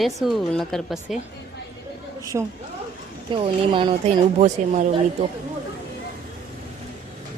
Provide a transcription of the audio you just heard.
શું નકર પછી શું કેવો નિમાણો થઈને ઊભો છે મારો મિતો.